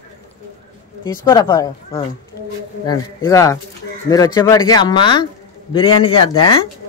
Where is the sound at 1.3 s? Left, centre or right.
Centre.